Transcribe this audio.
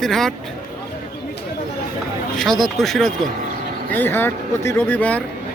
হাট, শাহজাদপুর, সিরাজগঞ্জ। এই হাট প্রতি রবিবার।